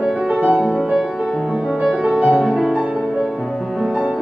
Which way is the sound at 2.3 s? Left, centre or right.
Centre.